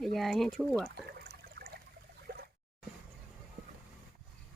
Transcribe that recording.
ยายให้ทั่ว